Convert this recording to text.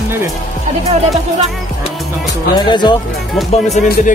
Ada ka, ada basura. Ayan guys, oh. Mukbang mi sa Minti.